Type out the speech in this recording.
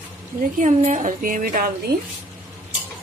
देखिए हमने अरबियाँ भी डाल दी।